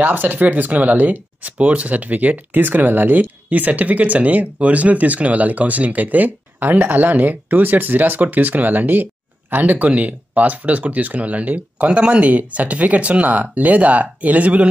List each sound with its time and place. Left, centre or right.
0.0 s speech: right